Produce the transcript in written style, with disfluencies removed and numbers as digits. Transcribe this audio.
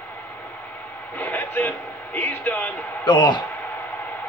That's it. He's done. Oh.